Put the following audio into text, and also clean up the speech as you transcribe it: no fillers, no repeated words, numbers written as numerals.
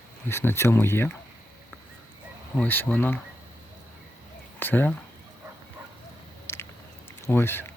Ось на цьому є. Ось вона. Це. Ось.